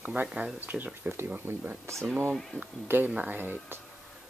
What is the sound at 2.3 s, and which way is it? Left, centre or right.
Speech, centre.